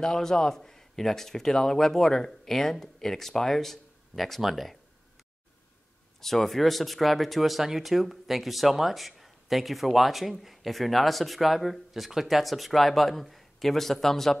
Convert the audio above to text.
Off your next $50 web order, and it expires next Monday. So if you're a subscriber to us on YouTube, thank you so much. Thank you for watching. If you're not a subscriber, just click that subscribe button, give us a thumbs up.